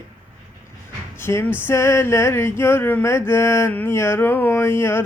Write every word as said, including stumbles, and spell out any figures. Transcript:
Kimseler görmeden yaroy.